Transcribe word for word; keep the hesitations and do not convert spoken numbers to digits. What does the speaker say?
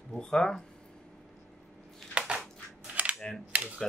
Bucha. Then we've got